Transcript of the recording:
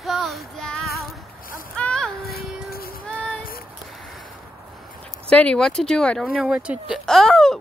Fall down. I'm only human. Sadie, what to do? I don't know what to do. Oh!